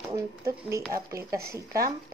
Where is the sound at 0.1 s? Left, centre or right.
Centre.